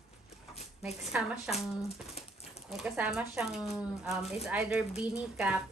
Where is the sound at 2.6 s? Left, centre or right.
Centre.